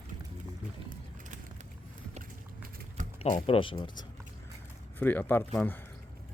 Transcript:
O, proszę bardzo. Free apartment.